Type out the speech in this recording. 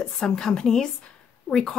Some companies require